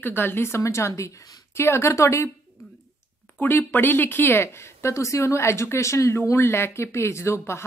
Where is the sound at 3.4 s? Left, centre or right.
Left.